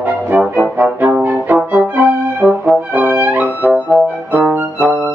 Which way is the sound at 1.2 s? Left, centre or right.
Right.